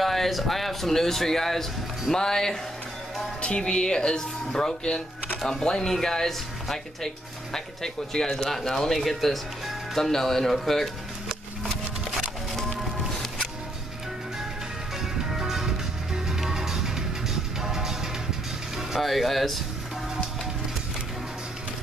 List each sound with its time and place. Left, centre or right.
0.0 s speech: centre
15.2 s music: centre
18.9 s speech: centre